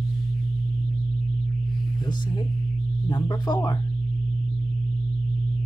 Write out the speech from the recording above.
He'll say, number 4.